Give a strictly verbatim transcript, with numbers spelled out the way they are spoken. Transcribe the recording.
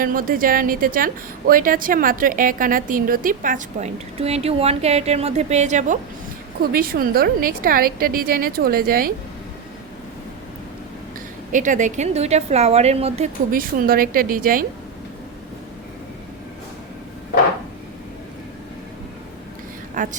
মধ্যে যারা নিতে চান, ওইটা আছে মাত্র এক আনা তিন রতি পাঁচ point, twenty one ক্যারেটের মধ্যে পেয়ে যাব, খুবই সুন্দর। নেক্সট আরেকটা ডিজাইনে চলে যাই। এটা দেখেন, দুইটা ফ্লাওয়ারের মধ্যে খুবই সুন্দর একটা ডিজাইন। আচ্ছা।